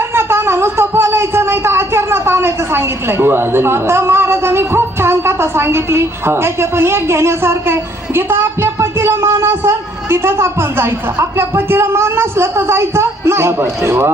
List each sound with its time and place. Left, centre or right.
0.1 s speech: right